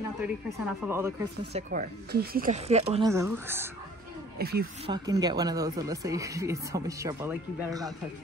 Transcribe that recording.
Now 30% off of all the Christmas decor. Do you think I could get one of those? If you fucking get one of those, Alyssa, you're gonna be in so much trouble. Like, you better not touch.